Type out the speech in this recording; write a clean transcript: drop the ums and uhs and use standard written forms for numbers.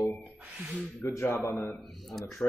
Good job on the trade.